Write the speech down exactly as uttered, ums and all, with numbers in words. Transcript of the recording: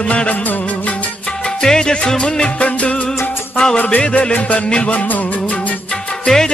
നടന്നു. തേജസ് മുന്നിൽ കണ്ടു അവർ ബേത്ലഹേം തന്നിൽ വന്നു. തേജ.